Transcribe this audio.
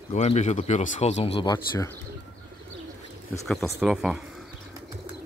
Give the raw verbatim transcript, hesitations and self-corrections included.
Gołębie się dopiero schodzą, zobaczcie. Jest katastrofa.